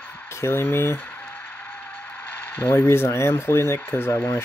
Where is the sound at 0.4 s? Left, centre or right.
Left.